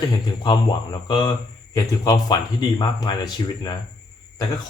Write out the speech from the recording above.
จะเห็นถึงความหวังแล้วก็เห็นถึงความฝันที่ดีมากมายในชีวิตนะ แต่ก็ข